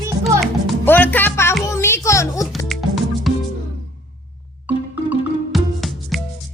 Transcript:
ओळखा पाहू मी कोण.